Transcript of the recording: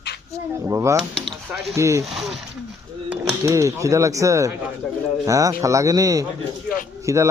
বাবা, কি কি খিদা লাগছে? হ্যাঁ, লাগেনি খিদা?